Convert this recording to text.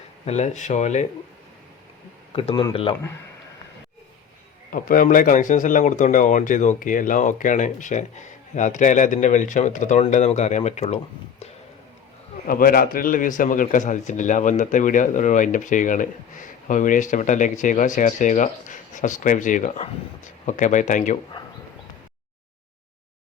നല്ല ഷോല് കിട്ടുന്നുണ്ടെല്ലാം. അപ്പോൾ നമ്മളെ കണക്ഷൻസ് എല്ലാം കൊടുത്തുകൊണ്ട് ഓൺ ചെയ്ത് നോക്കി, എല്ലാം ഓക്കെയാണ്. പക്ഷേ രാത്രി ആയാലേ അതിന്റെ വെളിച്ചം എത്രത്തോളം ഉണ്ടെന്ന് നമുക്ക് അറിയാൻ പറ്റുള്ളൂ. അപ്പോൾ രാത്രിയിലുള്ള വ്യൂസ് നമുക്ക് എടുക്കാൻ സാധിച്ചിട്ടില്ല. അപ്പോൾ ഇന്നത്തെ video wind up ചെയ്യുകയാണ്. അപ്പോൾ വീഡിയോ ഇഷ്ടപ്പെട്ടാൽ ലൈക്ക് ചെയ്യുക, ഷെയർ ചെയ്യുക, സബ്സ്ക്രൈബ് ചെയ്യുക. Okay, bye, thank you.